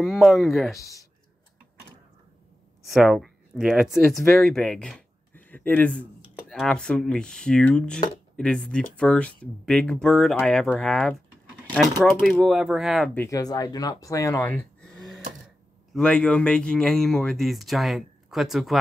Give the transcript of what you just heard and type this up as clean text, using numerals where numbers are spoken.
Humongous. So, yeah, it's very big. It is absolutely huge. It is the first Bigbird I ever have, and probably will ever have, because I do not plan on LEGO making any more of these giant Quetzalcoatlus.